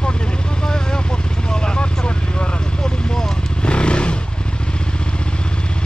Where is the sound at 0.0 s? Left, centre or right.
Left.